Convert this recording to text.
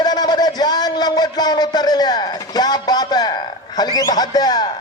मैदानामध्ये जांग लंगोट लावून उतरलेल्या. क्या बात आहे. हलगी बहाद्या.